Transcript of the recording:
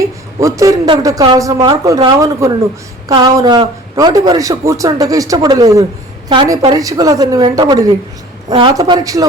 ఉత్తీర్ణుడగుటకు కావలసిన మార్కులు రావనుకొనెను. కావున నోటి పరీక్ష కూర్చుంటకు ఇష్టపడలేదు. కానీ పరీక్షకులు అతన్ని వెంటబడిరి. రాత పరీక్షలో.